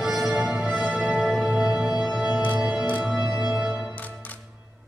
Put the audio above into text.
(no speech)